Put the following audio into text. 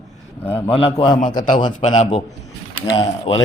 Mao lang ko ang mga katawhan sa Panabo nga wala.